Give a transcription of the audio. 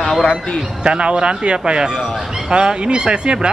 Auranti. Channa Auranti ya Pak ya? Ya. Ini size-nya berapa?